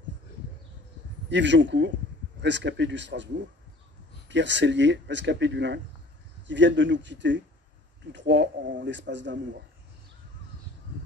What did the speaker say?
Yves Joncourt, rescapé du Strasbourg, Pierre Cellier, rescapé du Lin, qui viennent de nous quitter, tous trois en l'espace d'un mois.